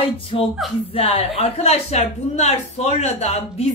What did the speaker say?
Ay çok güzel. Arkadaşlar bunlar sonradan biz